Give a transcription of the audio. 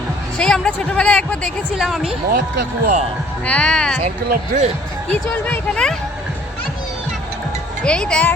সেই আমরা ছোটবেলায় একবার দেখেছিলাম আমি। মত কা কুয়া। হ্যাঁ। Circle of death. কি চলবে এখানে? এই দেখ।